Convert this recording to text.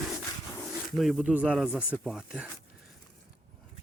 Ну і буду зараз засипати.